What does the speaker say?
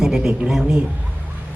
แต่เด็กๆอยู่แล้วนี่